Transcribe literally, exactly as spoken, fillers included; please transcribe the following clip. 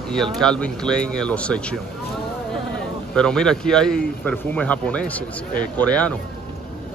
Y el Calvin Klein, el Obsession. Pero mira, aquí hay perfumes japoneses, eh, coreanos.